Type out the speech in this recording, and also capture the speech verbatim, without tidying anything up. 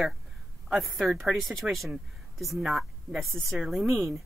A third-party situation does not necessarily mean.